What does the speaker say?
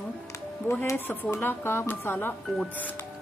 वो है सफोला का मसाला ओट्स।